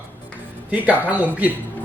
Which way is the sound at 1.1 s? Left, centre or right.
Centre.